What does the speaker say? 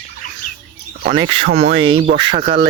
অনেক সময়ই বর্ষাকালে।